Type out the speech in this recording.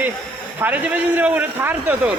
থারে চেপেছিস রে বাবু, থার তো তোর।